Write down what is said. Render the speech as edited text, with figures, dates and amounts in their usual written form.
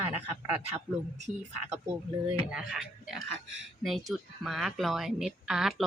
นะคะ ประทับลงที่ฝากระโปรงเลยนะคะเนี่ยค่ะในจุด mark รอยเม็ดอาร์ต